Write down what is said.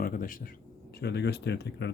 Arkadaşlar. Şöyle göstereyim tekrar.